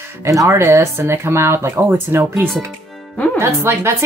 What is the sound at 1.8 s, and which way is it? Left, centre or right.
Speech, right.